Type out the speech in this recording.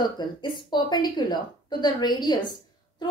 Circle is perpendicular to the radius through.